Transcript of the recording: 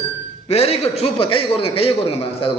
Very good, super. கையை கோருங்க, கையை கோருங்க sir.